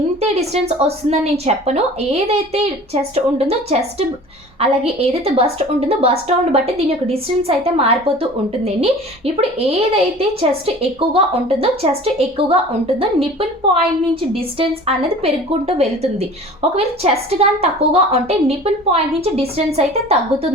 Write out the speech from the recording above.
ఇంతే డిస్టెన్స్ వస్తుందని నేను చెప్పను. ఏదైతే చెస్ట్ ఉంటుందో చెస్ట్, అలాగే ఏదైతే బస్ట్ ఉంటుందో బస్ట్ రౌండ్ బట్టి దీని యొక్క డిస్టెన్స్ అయితే మారిపోతూ ఉంటుందండి. ఇప్పుడు ఏదైతే చెస్ట్ ఎక్కువగా ఉంటుందో నిప్పుల్ పాయింట్ నుంచి డిస్టెన్స్ అనేది పెరుగుకుంటూ వెళ్తుంది. ఒకవేళ చెస్ట్ కానీ తక్కువగా ఉంటే నిప్పుల్ పాయింట్ నుంచి డిస్టెన్స్ అయితే తగ్గుతుంది.